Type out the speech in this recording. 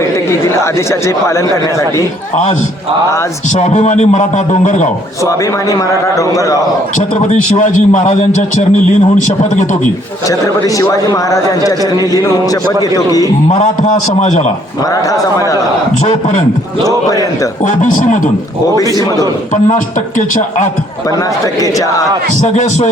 बैठकीतील आदेशाचे पालन करण्यासाठी आज आज स्वाभिमानी मराठा डोंगरगाव स्वाभिमानी मराठा डोंगरगाव छत्रपती शिवाजी महाराजांच्या चरणी लीन होऊन शपथ घेतो की छत्रपती शिवाजी महाराजांच्या चरणी लीन होऊन शपथ घेतो की मराठा समाजाला मराठा समाजाला जोपर्यंत जोपर्यंत ओबीसी मधून ओबीसी मधून 50 टक्केच्या आत 50 टक्केच्या आत सगळे सोय.